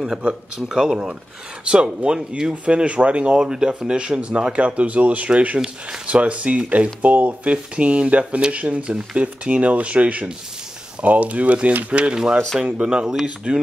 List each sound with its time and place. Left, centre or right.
0.6 s speech: centre
2.5 s speech: right
12.0 s speech: centre